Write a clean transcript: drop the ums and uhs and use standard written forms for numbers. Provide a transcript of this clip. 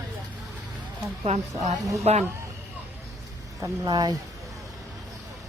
ทำความสะอาดหมู่บ้าน ทำลาย